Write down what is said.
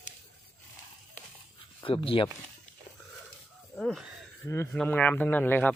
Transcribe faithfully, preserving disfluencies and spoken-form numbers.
เกือบเหยียบ อืมงามๆทั้งนั้นเลยครับ